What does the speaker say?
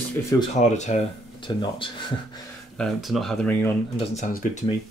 It feels harder to not have them ringing on, and doesn't sound as good to me.